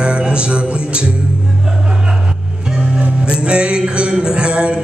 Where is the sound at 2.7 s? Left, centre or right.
Centre.